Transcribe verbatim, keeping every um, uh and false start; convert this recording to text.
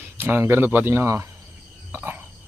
அங்கேருந்து பார்த்தீங்கன்னா.